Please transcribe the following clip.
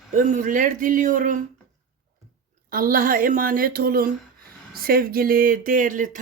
Ömürler diliyorum. Allah'a emanet olun. Sevgili, değerli.